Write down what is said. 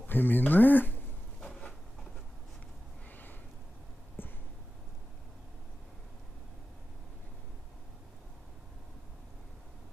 Him in there.